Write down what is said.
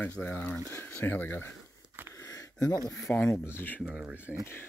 As they are and see how they go. They're not the final position of everything.